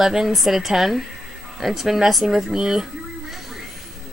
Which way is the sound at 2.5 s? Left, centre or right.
Centre.